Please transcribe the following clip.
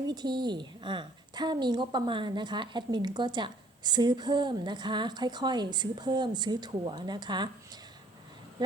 วิธี ถ้ามีงบประมาณนะคะแอดมินก็จะซื้อเพิ่มนะคะ ค่อยๆ ซื้อเพิ่มซื้อถั่วนะคะ